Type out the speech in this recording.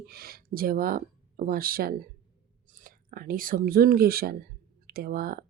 जेव्हा वाचशाल आणि समजून घेशाल तेव्हा.